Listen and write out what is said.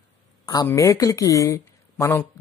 ఆ మేకులకి మనం